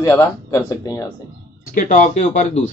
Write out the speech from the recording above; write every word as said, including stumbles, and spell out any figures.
ज़्यादा कर सकते हैं यहाँ से। इसके टॉप के ऊपर दूसरा।